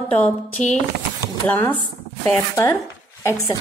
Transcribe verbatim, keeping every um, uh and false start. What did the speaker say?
Of tea, glass, paper, et cetera.